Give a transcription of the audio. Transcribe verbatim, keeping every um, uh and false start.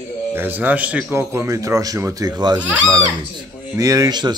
E, znaš ti koliko mi trošimo tih vlažnih maramica? Nije ništa.